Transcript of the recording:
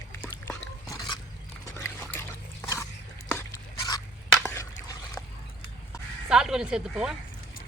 Salt கொஞ்சம் சேர்த்துப்போம்.